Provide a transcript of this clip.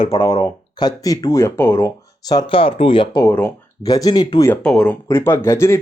படம் வரும், கத்தி 2 எப்போ வரும், சர்க்கார் 2 எப்போ வரும், கஜினி 2 எப்போ வரும்? குறிப்பாக கஜினி.